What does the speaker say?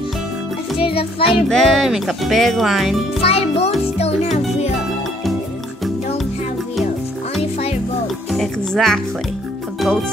After the fire And then make a big line. Fire boats don't have wheels. Don't have wheels. Only fire boats. Exactly. The boats.